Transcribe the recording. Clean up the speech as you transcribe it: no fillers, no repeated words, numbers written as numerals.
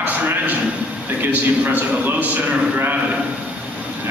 Boxer engine that gives the Impreza a low center of gravity.